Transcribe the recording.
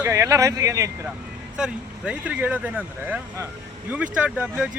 ಈಗ ಎಲ್ಲ ರೈತರಿಗೆ ಏನು ಹೇಳ್ತೀರಾ? ಸರ್, ರೈತರಿಗೆ ಹೇಳೋದೇನಂದ್ರೆ ಯೂಮಿಸ್ಟಾರ್ WG.